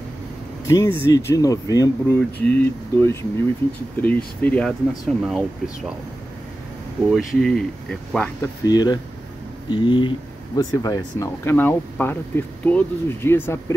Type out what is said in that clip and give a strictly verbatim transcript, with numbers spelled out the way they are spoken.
quinze de novembro de dois mil e vinte e três, feriado nacional, pessoal. Hoje é quarta-feira e você vai assinar o canal para ter todos os dias a